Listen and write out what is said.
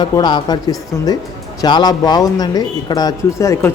కూడా ఆకర్షిస్తుంది. చాలా బాగుందండి. ఇక్కడ చూసారు, ఇక్కడ.